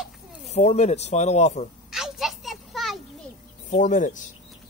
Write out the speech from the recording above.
4 minutes, final offer. I just said 5 minutes. 4 minutes.